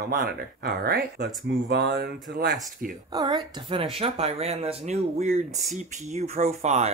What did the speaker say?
Monitor. Alright, let's move on to the last few. Alright, to finish up, I ran this new weird CPU profile.